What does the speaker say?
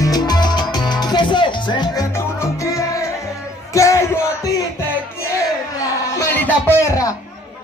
Sé que tú no quieres que yo a ti te quiera. Maldita perra.